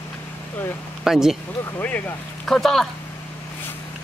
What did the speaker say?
哎呀，半斤。我这可以个，可涨了。